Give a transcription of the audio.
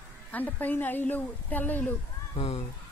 అంటే పైన ఐలు తెల్ల ఐలు.